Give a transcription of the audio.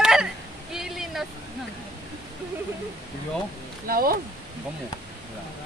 Ili nos. No. ¿Yo? La voz. ¿Cómo?